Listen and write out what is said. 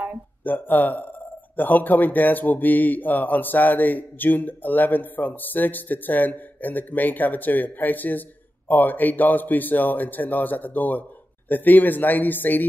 The homecoming dance will be on Saturday, June 11th from 6 to 10 in the main cafeteria. Prices are $8 pre-sale and $10 at the door. The theme is 90s Sadie.